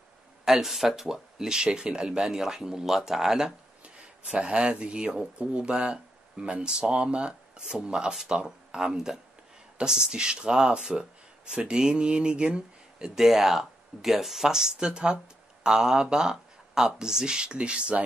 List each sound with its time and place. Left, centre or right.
0.5 s speech: centre
1.1 s speech: centre
3.8 s speech: right
13.2 s speech: centre; by 17.9 s right